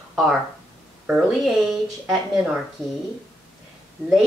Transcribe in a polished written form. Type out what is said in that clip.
Are early age at menarche, late